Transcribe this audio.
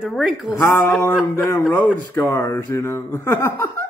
The wrinkles. Hide all them damn road scars, you know.